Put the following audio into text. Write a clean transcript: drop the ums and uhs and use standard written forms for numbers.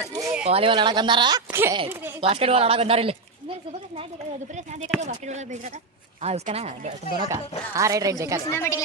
Volleyball ಆಡಕ್ ಬಂದಾರ, basket ball ಆಡಕ್ ಬಂದಾರ ಇಲ್ಲಿ. मेरे सुबह का स्नैप देखा, दोपहर का स्नैप देखा, जो बास्केटबॉल भेज रहा था। हाँ, उसका ना, तुम दोनों का। हाँ, राइट राइट, देखा। सिनेमैटिक।